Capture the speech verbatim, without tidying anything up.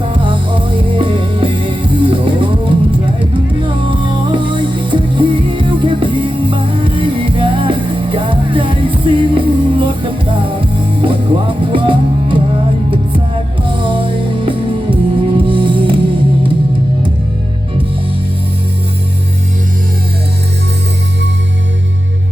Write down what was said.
ากอ้อย โยมใจดวงน้อยจะเขียวแค่เพียงใบ นานจากใจสิ้นลดน้ำตาหมดความหวังกลายเป็นแสงอ้อย